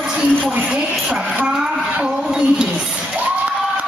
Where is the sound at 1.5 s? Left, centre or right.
Centre.